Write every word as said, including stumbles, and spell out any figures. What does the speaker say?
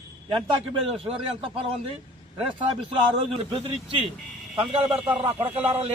ఎంత ఆక్యుపై చేస్తున్నారు, ఎంత పొలం ఉంది, రిజిస్టర్ ఆఫీసులో ఆ రోజు బెదిరించి సంతకాలు పెడతారు నా కొడకలారా.